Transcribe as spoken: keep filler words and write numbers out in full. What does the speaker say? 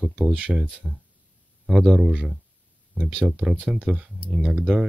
Вот получается, а дороже на пятьдесят процентов иногда.